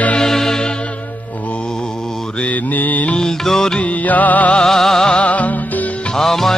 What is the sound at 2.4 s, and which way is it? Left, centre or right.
Mantra, left.